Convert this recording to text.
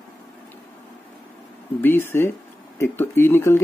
B से एक तो ई निकल गया।